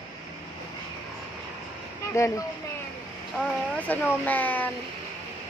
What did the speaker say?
เดิน เออ snowman.